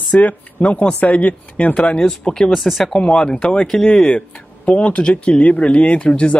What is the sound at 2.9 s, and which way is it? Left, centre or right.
Speech, left.